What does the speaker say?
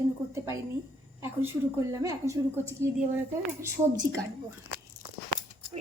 করতে পারিনি, এখন শুরু করলাম। এখন শুরু করছি কী দিয়ে বলতো, এখন সবজি কাটবো।